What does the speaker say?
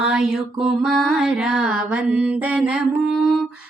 వాయుకుమారా వందనము.